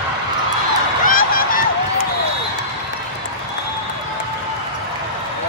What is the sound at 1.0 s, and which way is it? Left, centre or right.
Honk, left.